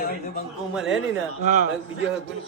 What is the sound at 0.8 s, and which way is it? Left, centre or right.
Speech, centre.